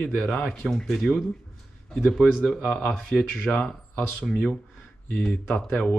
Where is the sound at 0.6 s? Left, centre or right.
Centre; by 4.0 s left.